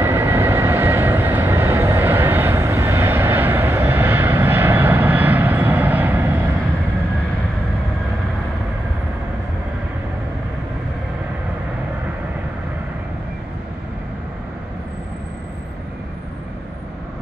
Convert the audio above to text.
(no speech)